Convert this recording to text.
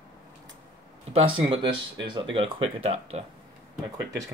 The best thing about this is that they got a quick adapter, a quick disconnect.